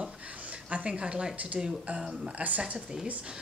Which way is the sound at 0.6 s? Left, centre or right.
Right.